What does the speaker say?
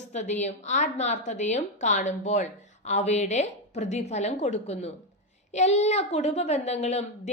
വിശ്വസ്തതയും ആത്മാർത്ഥതയും കാണുമ്പോൾ അവയുടെ പ്രതിഫലം കൊടുക്കുന്നു. എല്ലാ കുടുംബ ബന്ധങ്ങളും.